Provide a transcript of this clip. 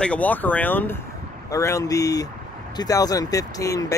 Take a walk around the 2015